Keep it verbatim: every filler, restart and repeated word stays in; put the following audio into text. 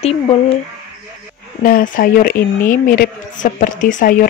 timbul. Nah, sayur ini mirip seperti sayur.